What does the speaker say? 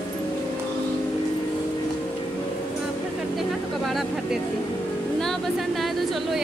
Offer करते हैं तो कबाड़ा भर देते हैं। ना पसंद आए तो चलो।